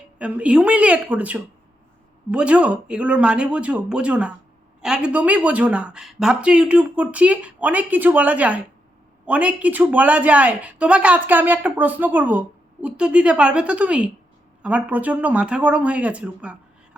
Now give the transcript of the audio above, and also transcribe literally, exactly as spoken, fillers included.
Humiliate করেছো। বোঝো এগুলোর মানে? বোঝো? বোঝো না, একদমই বোঝো না। ভাবছো ইউটিউব করছি, অনেক কিছু বলা যায়, অনেক কিছু বলা যায়। তোমাকে আজকে আমি একটা প্রশ্ন করব, উত্তর দিতে পারবে তো তুমি? আমার প্রচণ্ড মাথা গরম হয়ে গেছে রূপা।